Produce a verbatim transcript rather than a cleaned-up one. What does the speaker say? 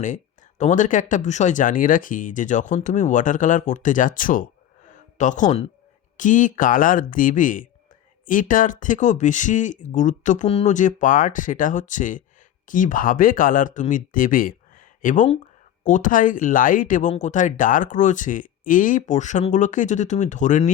তোমাদেরকে একটা বিষয় জানিয়ে রাখি যে যখন তুমি ওয়াটার কালার করতে যাচ্ছ তখন কি কালার দেবে এটার থেকেও বেশি গুরুত্বপূর্ণ যে পার্ট সেটা হচ্ছে কীভাবে কালার তুমি দেবে এবং কোথায় লাইট এবং কোথায় ডার্ক রয়েছে, এই পোর্শনগুলোকে যদি তুমি ধরে নিয়ে।